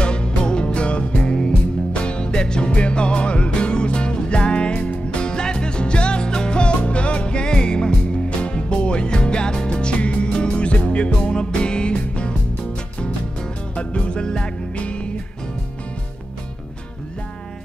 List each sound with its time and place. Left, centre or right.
0.0 s music: left